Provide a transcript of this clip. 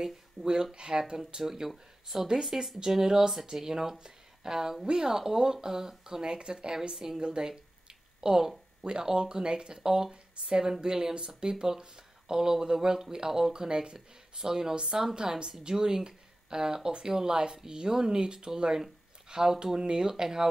Will happen to you. So this is generosity, you know. We are all connected every single day. We are all connected, all 7 billions of people all over the world, we are all connected. So, you know, sometimes during of your life, you need to learn how to kneel and how